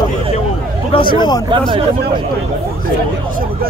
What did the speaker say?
Tukasiba.